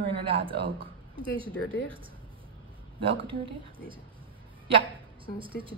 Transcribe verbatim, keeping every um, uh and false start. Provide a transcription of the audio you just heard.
Inderdaad ook. Deze deur dicht. Welke deur dicht? Deze. Ja. Dus dan is dit je.